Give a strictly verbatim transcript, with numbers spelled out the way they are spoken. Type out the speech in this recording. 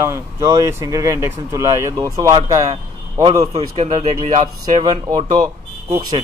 जो ये सिंगर का इंडक्शन चूल्हा है ये दो सौ वाट का है। और दोस्तों इसके अंदर देख लीजिए आप seven auto cook set.